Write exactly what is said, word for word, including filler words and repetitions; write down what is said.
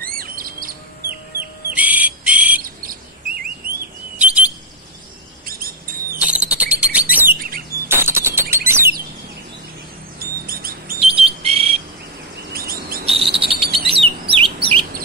(no speech)